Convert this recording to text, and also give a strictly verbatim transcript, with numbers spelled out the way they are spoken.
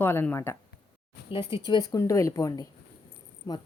ఇలా స్టిచ్ వేసుకుంటూ వెళ్ళిపోండి. మొత్తం.